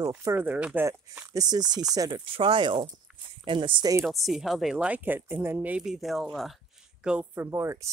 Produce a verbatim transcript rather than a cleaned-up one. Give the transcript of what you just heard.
Little further, but this is, he said, a trial, and the state will see how they like it, and then maybe they'll uh, go for more.